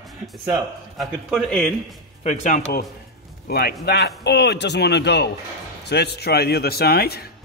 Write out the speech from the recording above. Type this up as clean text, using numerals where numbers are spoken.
So I could put it in, for example, like that. Oh, it doesn't want to go. So let's try the other side.